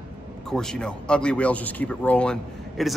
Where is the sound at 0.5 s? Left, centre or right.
Centre.